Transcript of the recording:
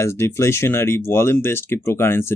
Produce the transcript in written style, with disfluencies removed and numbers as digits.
As deflationary volume-based cryptocurrency.